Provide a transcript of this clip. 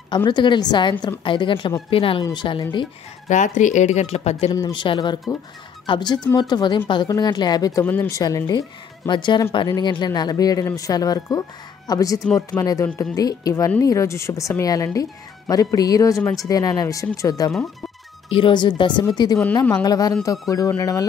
అమృతగడియలు సాయంత్రం 5:34 నుండి రాత్రి 7:18 వరకు. అభిజిత్ ముహూర్తం ఉదయం 11:59 నుండి మధ్యాహ్నం 12:47 వరకు అభిజిత్ ముహూర్తం అనేది ఉంటుంది. ఇవన్నీ ఈరోజు శుభ సమయాలండి. మరి ఇప్పుడు ఈ రోజు మంచిదేనా అన్న విషయం చూద్దాము. ఈరోజు దశమి తిథి ఉన్న మంగళవారంతో కూడి ఉండడం వల్ల